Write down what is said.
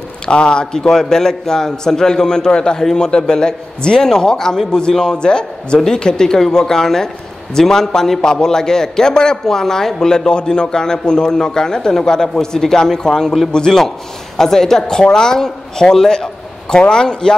কি কয় বেলেগ, চেণ্ট্ৰেল গভৰ্ণমেণ্টৰ এটা হেৰি মতে বেলেগ। যিয়ে নহওক, আমি বুজি লওঁ যে যদি খেতি কৰিবৰ কাৰণে যিমান পানী পাব লাগে একেবাৰে পোৱা নাই, বোলে 10 দিনৰ কাৰণে, 15 দিনৰ কাৰণে, তেনেকুৱা এটা পৰিস্থিতিকে আমি খৰাং বুলি বুজি লওঁ। আচ্ছা, এতিয়া খৰাং হ'লে খৰাং ইয়াত।